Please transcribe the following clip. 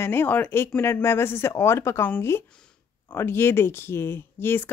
मैंने, और 1 मिनट मैं बस इसे और पकाऊंगी। और ये देखिए, ये इसका।